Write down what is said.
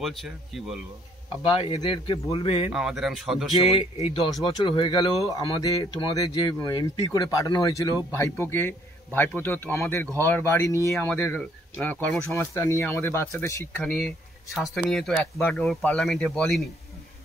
বলছে, কি বলবো। আবার এদেরকে বলবেন আমাদের এখন সদস্য যে এই 10 বছর হয়ে গেল আমাদের তোমাদের যে এমপি করে পাঠানো হয়েছিল ভাইপোকে, ভাইপো তো আমাদের ঘর বাড়ি নিয়ে, আমাদের কর্মসংস্থান নিয়ে, আমাদের বাচ্চাদের শিক্ষা নিয়ে, স্বাস্থ্য নিয়ে তো একবার ওর পার্লামেন্টে বলেনি।